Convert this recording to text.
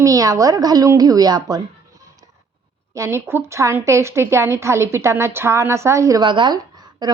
मी यावर घालून घेऊया आपण. याने खूप छान टेस्ट येते आणि थालीपीठांना छान असा हिरवागार.